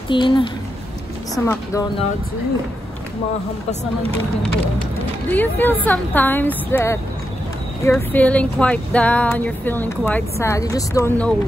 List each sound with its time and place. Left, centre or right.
0.1 s a woman's voice: centre
5.3 s a woman's voice: centre